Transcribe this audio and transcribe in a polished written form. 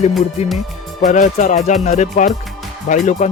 मूर्ती मी परळचा राजा नरे पार्क. भाई लोकांनो.